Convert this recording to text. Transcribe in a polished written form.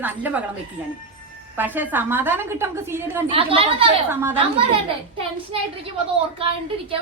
നല്ല ബഹളം വെക്കും ഞാൻ. പക്ഷെ സമാധാനം കിട്ടും നമുക്ക് സീരിയൽ കണ്ടിരിക്കുമ്പോ കുറച്ച് സമാധാനം കിട്ടും. ടെൻഷൻ ആയിട്ടിരിക്കുമ്പോ അത് ഓർക്കാണ്ടിരിക്കാൻ.